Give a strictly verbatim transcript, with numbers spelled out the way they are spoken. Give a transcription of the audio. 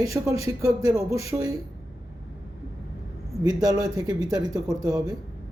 এই সকল শিক্ষকদের অবশ্যই বিদ্যালয় থেকে বিতাড়িত করতে হবে।